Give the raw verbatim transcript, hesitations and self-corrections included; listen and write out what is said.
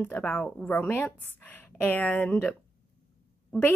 About romance, and